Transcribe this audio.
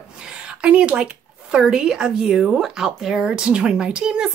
I need like 30 of you out there to join my team this